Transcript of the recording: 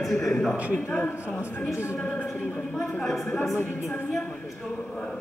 Чуть я сама Конечно, вы тогда должны понимать, как селекционер, что